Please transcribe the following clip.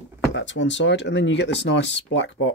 Put that to one side, and then you get this nice black box.